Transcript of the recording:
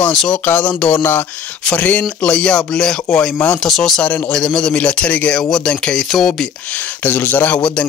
Aan soo qaadan doonaa fariin la yaab leh oo ay maanta soo saareen ciidamada milatariga ee wadanka Itoobiya. Ra-iisul wasaaraha wadanka.